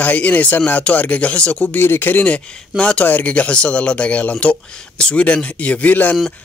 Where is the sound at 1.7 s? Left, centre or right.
Left.